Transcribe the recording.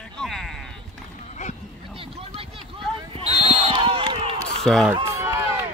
Sacked.